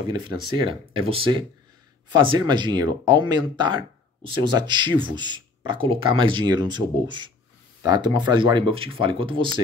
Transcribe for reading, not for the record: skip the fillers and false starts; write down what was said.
Vida financeira é você fazer mais dinheiro, aumentar os seus ativos para colocar mais dinheiro no seu bolso. Tá? Tem uma frase de Warren Buffett que fala: enquanto você